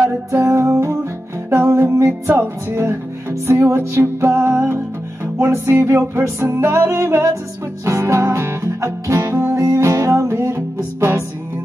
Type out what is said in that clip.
It down. Now let me talk to you, see what you about. Wanna see if your personality matches with your style. I can't believe it, I'm meeting Miss Bossy.